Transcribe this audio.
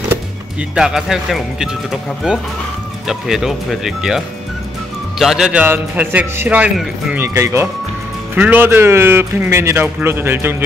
이따가 사육장을 옮겨주도록 하고 옆에도 보여드릴게요. 짜자잔, 탈색 실화입니까 이거? 블러드 팩맨이라고 불러도 될 정도.